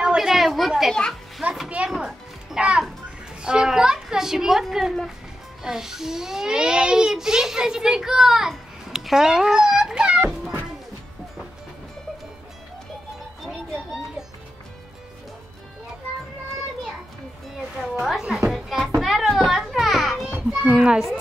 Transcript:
Выбираю вот это. 21-ю. Да. Щекотка. Щекотка. 30 секунд. Щекотка. Это можно, только осторожно. Настя.